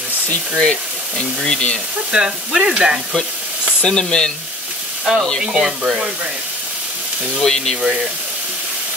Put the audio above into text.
The secret ingredient. What is that? You put cinnamon in your cornbread. This is what you need right here.